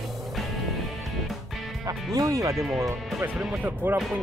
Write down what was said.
あ、匂いはでも、やっぱりそれもちょっとコーラっぽい。